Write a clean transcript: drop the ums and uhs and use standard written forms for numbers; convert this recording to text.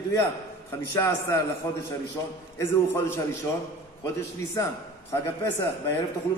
מדויק, 15 לחודש הראשון. איזה הוא חודש הראשון? חודש ניסן, חג הפסח, בערב תאכלו.